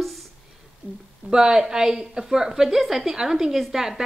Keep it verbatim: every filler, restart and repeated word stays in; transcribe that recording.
But I for, for this, I think I don't think it's that bad.